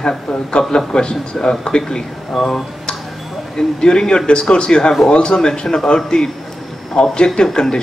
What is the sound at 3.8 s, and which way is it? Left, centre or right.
A man's voice, centre.